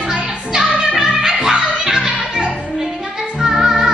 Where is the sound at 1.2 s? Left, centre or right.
Centre.